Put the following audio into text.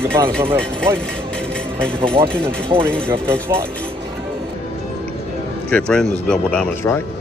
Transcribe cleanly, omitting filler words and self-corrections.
You can find us something else to play. Thank you for watching and supporting Gulf Coast Slots. Okay, friends, double diamond strike.